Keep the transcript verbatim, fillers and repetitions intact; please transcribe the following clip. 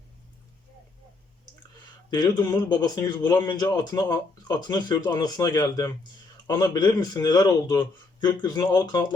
Deli Dumrul babasına yüz bulamayınca atını, atını sürdü, anasına geldi. Ana, bilir misin neler oldu? Gökyüzüne al kanatlı.